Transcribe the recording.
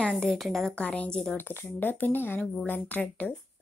ഞാൻ എന്ത് ചെയ്തിട്ടുണ്ട്, അതൊക്കെ അറേഞ്ച് ചെയ്ത് കൊടുത്തിട്ടുണ്ട്. പിന്നെ ഞാൻ വുളൻ ത്രെഡ്.